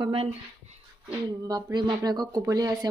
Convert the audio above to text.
অকণমান বাপৰে, মই আপোনালোকক ক'বলৈ আছে।